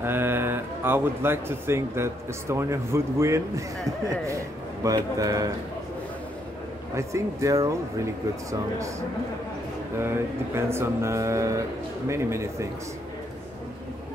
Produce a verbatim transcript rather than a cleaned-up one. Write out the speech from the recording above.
Uh, I would like to think that Estonia would win, but uh, I think they're all really good songs. Uh, it depends on uh, many, many things.